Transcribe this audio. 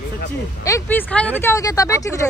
सच्ची। एक पीस खाएगा तो क्या हो गया, तबीयत ठीक हो जाएगा।